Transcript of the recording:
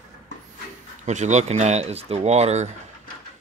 What you're looking at is the water.